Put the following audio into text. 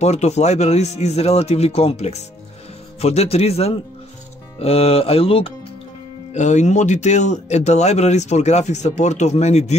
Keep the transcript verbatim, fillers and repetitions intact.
Of libraries is relatively complex. For that reason, uh, I looked uh, in more detail at the libraries for graphic support of many